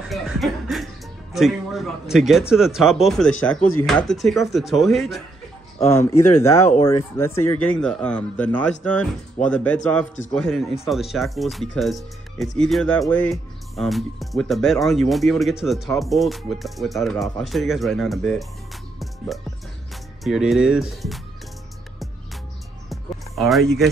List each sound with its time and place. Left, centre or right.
0.0 s chuckle: centre
1.3 s speech: centre
5.9 s speech: centre
6.6 s speech: left
6.9 s speech: centre
18.9 s music: centre
20.2 s speech: centre
22.8 s music: centre